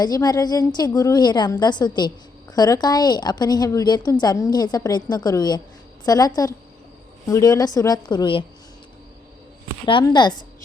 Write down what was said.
शिवाजी महाराजांचे गुरु हे रामदास होते. खरं काय आहे, आपण ह्या व्हिडिओतून जाणून घ्यायचा प्रयत्न करूया. चला तर व्हिडिओला सुरुवात करूया. रामदास.